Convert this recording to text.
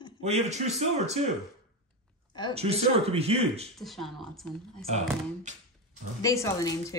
Well, you have a true silver, too. Oh, true silver could be huge. Deshaun Watson. I saw the name. Huh? They saw the name, too.